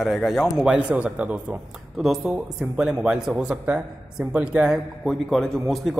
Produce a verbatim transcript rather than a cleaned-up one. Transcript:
रहेगा या मोबाइल से हो सकता है दोस्तों। तो दोस्तों सिंपल है, मोबाइल से हो सकता है। सिंपल क्या है, कोई भी कॉलेज जो मोस्टली।